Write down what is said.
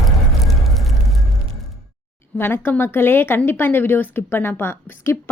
வணக்கம் மக்களே, கண்டிப்பாக இந்த வீடியோ ஸ்கிப்.